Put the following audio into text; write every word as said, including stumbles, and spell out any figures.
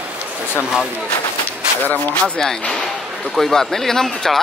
दर्शन hall ये है। अगर हम वहाँ से आएंगे तो कोई बात नहीं, लेकिन हम चढ़ा।